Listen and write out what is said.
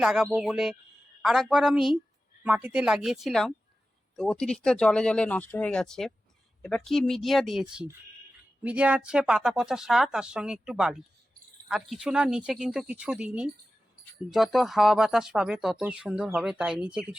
লাগাবো বলে আর একবার আমি মাটিতে লাগিয়েছিলাম, তো অতিরিক্ত জলে জলে নষ্ট হয়ে গেছে। এবার কি মিডিয়া দিয়েছি, মিডিয়া আছে পাতা পচা সার, তার সঙ্গে একটু বালি, আর কিছু না। নিচে কিন্তু কিছু দিইনি, যত হাওয়া বাতাস পাবে ততই সুন্দর হবে, তাই নিচে কিছু।